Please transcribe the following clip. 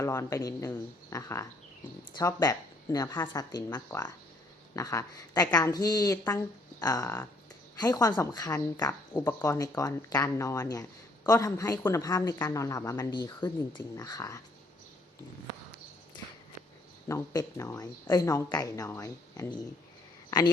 ร้อนไปนิดนึงนะคะ ชอบแบบเนื้อผ้าซาตินมากกว่า นะคะ แต่การที่ตั้ง ให้ความสำคัญกับอุปกรณ์ในการนอนเนี่ย ก็ทำให้คุณภาพในการนอนหลับมันดีขึ้นจริง ๆนะคะ น้องเป็ดน้อย เอ้ย น้องไก่น้อย อันนี้